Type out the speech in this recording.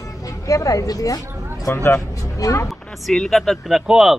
क्या प्राइस है भैया? कौन सा? अपना सेल का तक रखो आप।